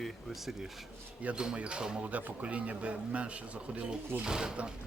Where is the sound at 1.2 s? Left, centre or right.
Centre.